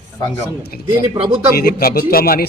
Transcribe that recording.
సంఘం. దీన్ని ప్రభుత్వం ఇది ప్రభుత్వం అని.